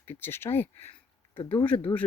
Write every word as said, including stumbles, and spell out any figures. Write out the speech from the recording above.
Підчищає, то дуже-дуже.